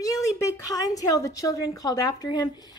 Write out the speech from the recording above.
Really big cottontail, the children called after him.